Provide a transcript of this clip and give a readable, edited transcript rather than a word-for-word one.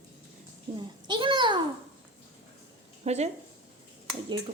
এখানে দাও। হয়েছে? এই যে।